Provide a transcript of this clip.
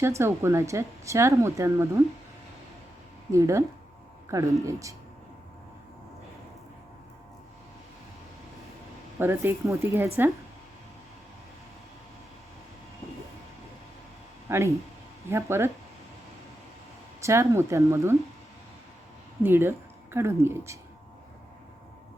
चौकोनाच्या 4 मोत्यांमधून needle काढून घ्यायची. परत एक मोती घ्यायचा आणि ह्या परत 4 मोत्यांमधून नीडल काढून घ्यायची.